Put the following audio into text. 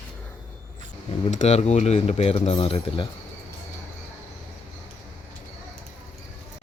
ഇവിടുത്തുകാർക്ക് പോലും ഇതിന്റെ പേരെന്താണെന്ന് അറിയത്തില്ല.